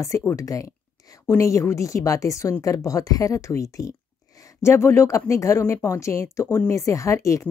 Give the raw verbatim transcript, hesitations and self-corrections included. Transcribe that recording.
से उठ गए। उन्हें यहूदी की बातें सुनकर बहुत हैरत हुई थी। जब वो लोग अपने घरों में पहुंचे तो उनमें से हर एक।